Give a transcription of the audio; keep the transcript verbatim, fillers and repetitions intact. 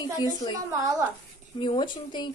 И кислый. Достаточно мало. Не очень-то и